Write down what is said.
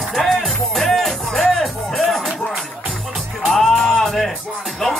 네, 네, 네, 네. 아, 네. 너무.